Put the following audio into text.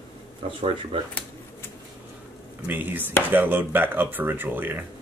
That's right, Trebek. I mean, he's got to load back up for Ritual here.